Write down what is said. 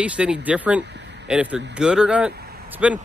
Taste any different and if they're good or not. It's been